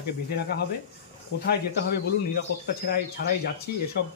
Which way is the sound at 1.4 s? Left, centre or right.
Left.